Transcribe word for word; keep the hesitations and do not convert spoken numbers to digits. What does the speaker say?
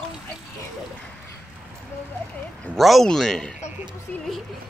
Oh my God. Go back in. Rolling. So people see me.